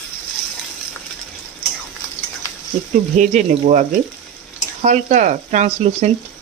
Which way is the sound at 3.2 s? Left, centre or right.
Right.